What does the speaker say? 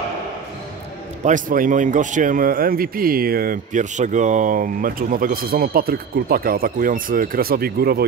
Państwa i moim gościem MVP pierwszego meczu nowego sezonu Patryk Kulpaka, atakujący Kresowi Górowo